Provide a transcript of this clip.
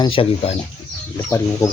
Siya gyud ka ana. Lapad ko.